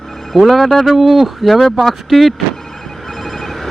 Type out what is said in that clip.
Kolkata two যাবে park street.